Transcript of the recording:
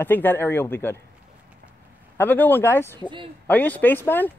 I think that area will be good. Have a good one, guys. Are you a spaceman?